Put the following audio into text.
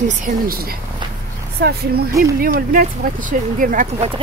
مسحي من جنب صافي. المهم اليوم البنات بغيت ندير معكم، بغيت.